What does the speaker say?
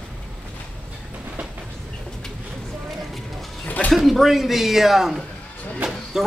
I couldn't bring the